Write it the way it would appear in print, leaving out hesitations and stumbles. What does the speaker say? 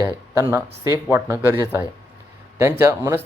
आहे. त्यांना सेफ वाटणं गरजेचं आहे. त्यांच्या.